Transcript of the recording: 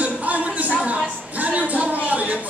Eyewitness account. Can you tell our audience?